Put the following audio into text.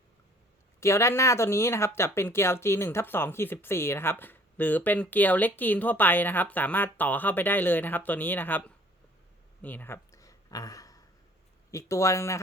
เกลียวด้านหน้าตัวนี้นะครับ จะเป็นเกลียว G1/2-14 นะครับ หรือเป็นเกลียวเล็กจีนทั่วไปนะครับ สามารถต่อเข้าไปได้เลยนะครับ ตัวนี้นะครับ นี่นะครับ อีกตัวนึงนะครับ